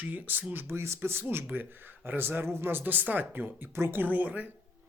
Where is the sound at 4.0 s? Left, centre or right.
Right.